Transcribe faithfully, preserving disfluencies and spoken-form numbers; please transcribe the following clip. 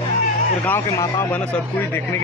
और गांव के माताओं बहनों सब कोई देखने।